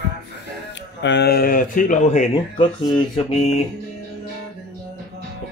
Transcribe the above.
ที่เราเห็นก็คือจะมี